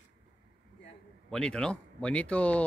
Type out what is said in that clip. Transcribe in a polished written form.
Bonito, ¿no? Bonito.